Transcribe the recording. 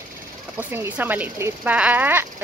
Tapos yung isa maliit-liit pa.